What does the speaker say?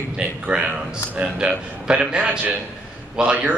Picnic grounds. And but imagine while you're